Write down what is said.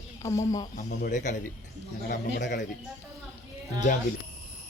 അമ്മമ്മ. അമ്മമ്മയുടെ കളരി, ഞങ്ങളുടെ അമ്മമ്മയുടെ കളരി കുഞ്ചാമ്പുലി.